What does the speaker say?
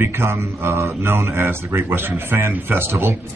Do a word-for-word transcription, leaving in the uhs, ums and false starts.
Become uh, known as the Great Western Fan Festival.